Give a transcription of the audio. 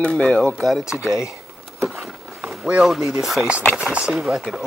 In the mail, got it today. A well-needed facelift. It seems like an